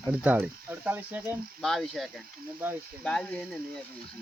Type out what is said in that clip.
48. 48 second. 22 second. અને 22 second. 22 એને.